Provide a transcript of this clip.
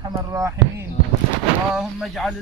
أرحم الراحمين. اللهم اجعل.